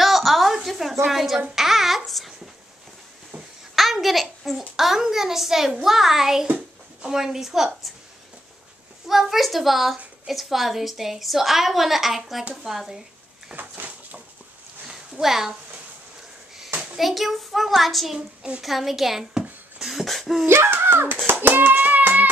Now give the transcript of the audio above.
All different kinds of acts. I'm gonna say why I'm wearing these clothes. Well, first of all, it's Father's Day, so I want to act like a father. Well, thank you for watching and come again. Yeah! Yeah!